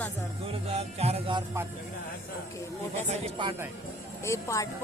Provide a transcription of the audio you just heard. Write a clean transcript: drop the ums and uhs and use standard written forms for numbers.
2000, 4000, 5000. Okay, मोठ्या size. पाट आहे. हे पाट.